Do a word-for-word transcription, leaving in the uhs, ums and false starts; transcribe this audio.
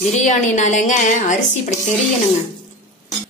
பிரியாணினாலேங்க அரிசி இப்படி தெரியணுங்க.